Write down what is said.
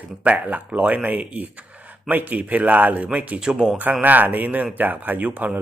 ถึงแตะหลักร้อยในอีก ไม่กี่เพลาหรือไม่กี่ชั่วโมงข้างหน้านี้เนื่องจากพายุพา